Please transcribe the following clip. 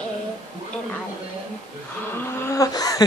And I don't care.